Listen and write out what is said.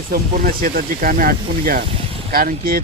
संपूर्ण शेताची कामे आटपून घ्या, कारण की.